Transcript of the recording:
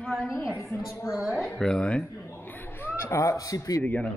Running, everything's good. Really? She peed again.